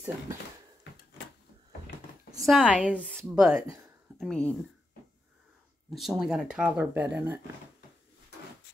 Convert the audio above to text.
Size, but I mean, it's only got a toddler bed in it.